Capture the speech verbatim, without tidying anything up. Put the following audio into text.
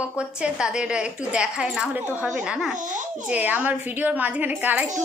করছে তাদের একটু দেখায়, না হলে তো হবে না, না যে আমার ভিডিওর মাঝখানে কারা একটু।